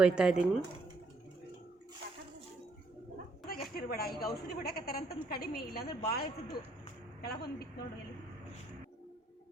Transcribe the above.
ಕೊಯ್ತಾ ಇದ್ದೀನಿ. ಎಷ್ಟಿರ್ಬೇಡ, ಈಗ ಔಷಧಿ ಹೊಡ್ಯಾಕತ್ತಾರ ಅಂತಂದು ಕಡಿಮೆ, ಇಲ್ಲಾಂದ್ರೆ ಭಾಳ ಇರ್ತಿದ್ದು. ಕೆಳಗೊಂದು ಬಿತ್ತು ನೋಡು ಎಲ್ಲಿ.